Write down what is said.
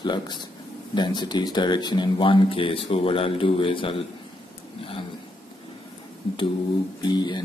Flux densities direction in one case. So what I'll do is I'll do B.